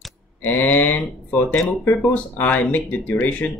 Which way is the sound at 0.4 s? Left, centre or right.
Left.